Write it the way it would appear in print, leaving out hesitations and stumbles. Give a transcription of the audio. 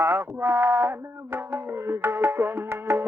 ఆహ్వానమందుకొమ్మ.